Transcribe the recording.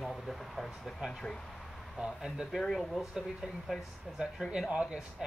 All the different parts of the country. And the burial will still be taking place, is that true? In August.